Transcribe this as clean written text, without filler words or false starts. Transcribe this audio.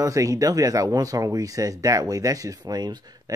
I'm saying? He definitely has that one song where he says that way. That's just flames.